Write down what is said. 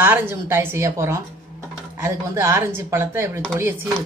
Orange மிட்டாய் செய்ய போகிறோம். அதுக்கு வந்து ஆரஞ்சு பழத்தை இப்படி தொலியை சீவி.